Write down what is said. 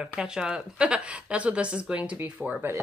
Of ketchup. That's what this is going to be for, but